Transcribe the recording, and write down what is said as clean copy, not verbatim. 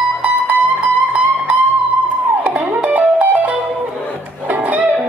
(no speech)